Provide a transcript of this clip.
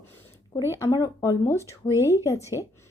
করে আমার অলমোস্ট হয়েই গেছে।